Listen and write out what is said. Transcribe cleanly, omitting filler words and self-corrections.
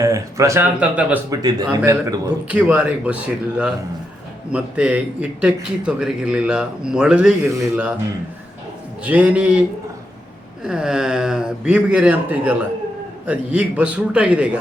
ಪ್ರಶಾಂತ್ ಅಂತ ಬಸ್ ಬಿಟ್ಟಿದ್ದೆ, ನಿಮ್ಗೆ ಆಮೇಲೆ ನೆನಪಿರ್ಬೋದು. ಬುಕ್ಕಿವಾರಿಗೆ ಬಸ್ ಇರಲಿಲ್ಲ, ಮತ್ತು ಇಟ್ಟಕ್ಕಿ ತೊಗರಿಗಿರಲಿಲ್ಲ, ಮೊಳಲಿಗಿರಲಿಲ್ಲ. ಜೇನಿ ಭೀಮಗೆರೆ ಅಂತ ಇದೆಯಲ್ಲ, ಅದು ಈಗ ಬಸ್ ರೂಟಾಗಿದೆ ಈಗ.